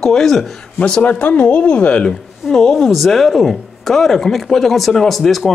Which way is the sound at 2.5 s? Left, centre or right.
Centre.